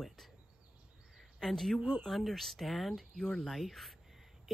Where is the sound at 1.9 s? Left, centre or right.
Centre.